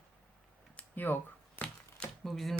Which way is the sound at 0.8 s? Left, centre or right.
Left.